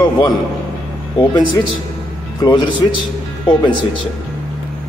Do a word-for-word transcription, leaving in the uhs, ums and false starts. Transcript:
One, open switch, closed switch, open switch.